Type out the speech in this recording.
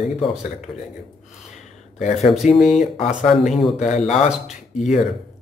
जाएंगे तो आप सेलेक्ट हो जाएंगे। तो एफएमसी में आसान नहीं होता है। Last year